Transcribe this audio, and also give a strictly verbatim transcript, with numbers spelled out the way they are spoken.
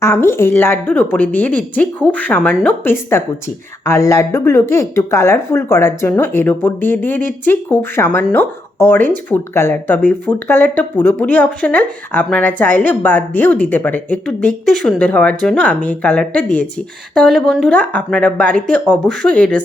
আমি এই লাড্ডুর ওপরে দিয়ে দিচ্ছি খুব সামান্য পেস্তা কুচি, আর লাড্ডুগুলোকে একটু কালারফুল করার জন্য এর ওপর দিয়ে দিয়ে দিচ্ছি খুব সামান্য orange food colour. তবে এই ফুড কালারটা পুরোপুরি অপশনাল, আপনারা চাইলে বাদ দিয়েও দিতে পারেন। একটু দেখতে সুন্দর হওয়ার জন্য আমি এই কালারটা দিয়েছি। তাহলে বন্ধুরা, আপনারা বাড়িতে অবশ্যই এই